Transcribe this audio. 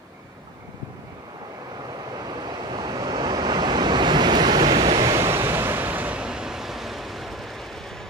(no speech)